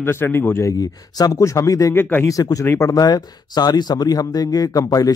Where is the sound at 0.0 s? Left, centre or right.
Left.